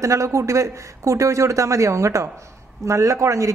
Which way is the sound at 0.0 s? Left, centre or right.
Right.